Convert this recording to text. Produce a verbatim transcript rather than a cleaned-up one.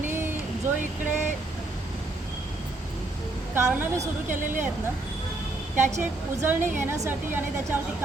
आणि जो इकडे कारनामे सुरू केलेले आहेत ना, त्याची एक उजळणी घेण्यासाठी आणि त्याच्यावरती.